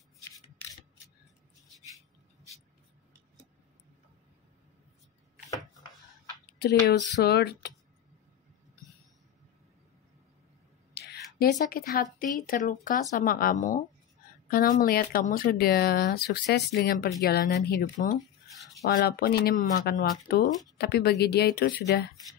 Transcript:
Three of Swords. Dia sakit hati, terluka sama kamu karena melihat kamu sudah sukses dengan perjalanan hidupmu. Walaupun ini memakan waktu, tapi bagi dia itu sudah.